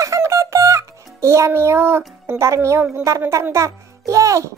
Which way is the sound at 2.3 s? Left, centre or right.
Right.